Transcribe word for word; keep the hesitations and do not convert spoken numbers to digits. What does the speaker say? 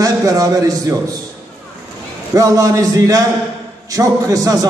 Hep beraber izliyoruz. Ve Allah'ın izniyle çok kısa zaman.